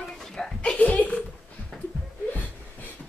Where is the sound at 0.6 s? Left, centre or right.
Left.